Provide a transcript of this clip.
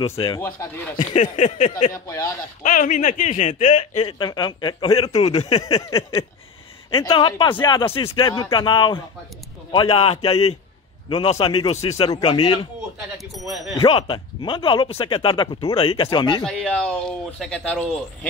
Do céu. Boas cadeiras, tá bem apoiadas. Olha os meninos aqui, gente. Correram tudo. Então, rapaziada, se inscreve no canal. Olha a arte aí do nosso amigo Cícero Camilo. Jota, manda um alô pro secretário da Cultura aí, que é seu amigo. Aí ao secretário.